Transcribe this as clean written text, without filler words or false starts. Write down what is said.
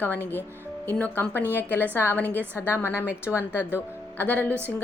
ಅವನಿಗೆ. ಇನ್ನು ಕಂಪನಿಯ ಕೆಲಸ ಅವನಿಗೆ ಸದಾ ಮನ ಮೆಚ್ಚುವಂಥದ್ದು. ಅದರಲ್ಲೂ.